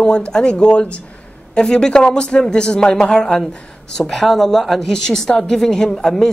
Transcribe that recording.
Want any golds. If you become a Muslim, this is my mahar. And subhanallah, and she started giving him amazing.